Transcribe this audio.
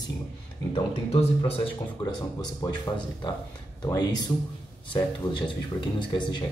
Cima. Então tem todos os processos de configuração que você pode fazer, tá? Então é isso, certo? Vou deixar esse vídeo por aqui, não esquece de deixar.